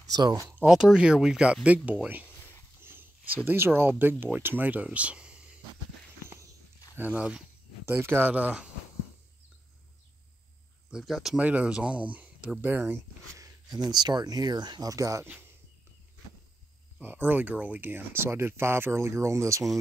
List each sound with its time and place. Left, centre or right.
0.0 s speech: right
0.7 s speech: centre
2.2 s a sound: left
2.8 s a sound: right
3.4 s speech: right
4.8 s speech: centre
6.2 s walk: right
7.0 s speech: right
7.8 s speech: right
10.9 s speech: centre
11.3 s speech: right
13.4 s speech: right
17.0 s speech: right